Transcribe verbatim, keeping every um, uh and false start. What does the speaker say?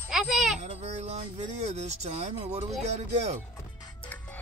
That's it. Not a very long video this time. What do we got to do?